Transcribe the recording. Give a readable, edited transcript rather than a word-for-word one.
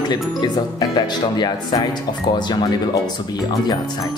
Clip is attached on the outside. Of course, your money will also be on the outside.